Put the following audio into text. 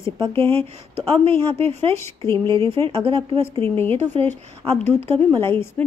से पक गए हैं। तो अब मैं यहाँ पे फ्रेश क्रीम ले रही हूँ फ्रेंड। अगर आपके पास क्रीम नहीं है तो फ्रेश आप दूध का भी मलाई इसमें।